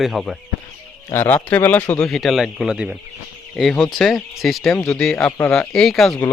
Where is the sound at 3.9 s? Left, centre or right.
Centre.